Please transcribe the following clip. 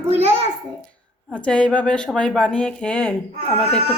আচ্ছা, এইভাবে সবাই বানিয়ে খেয়ে আমাকে একটু।